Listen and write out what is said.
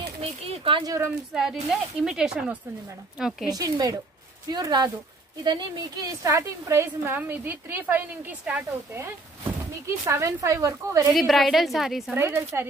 మీకు కాంజీవరం శారీలే ఇమిటేషన్ వస్తుంది madam. Machine made, pure రాదు. ఇదన్నీ మీకు starting price ma'am, ఇది 3,500 నుంచి స్టార్ట్ అవుతే మీకు 7,500 వరకు. ఇది bridal sarees? Bridal.